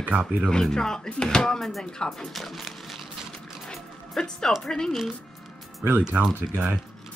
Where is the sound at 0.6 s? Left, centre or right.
Centre.